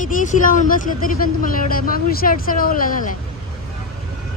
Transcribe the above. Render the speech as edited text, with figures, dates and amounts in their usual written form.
इथे एसी लावून बसले तरी पण तुम्हाला एवढा मागून शर्ट सगळा ओला झालाय.